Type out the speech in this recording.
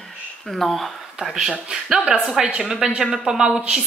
No, także. Dobra, słuchajcie, my będziemy pomału cisnąć.